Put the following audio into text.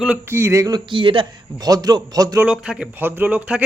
এগুলো কি রে, এগুলো কি? এটা ভদ্রলোক থাকে, ভদ্রলোক থাকে।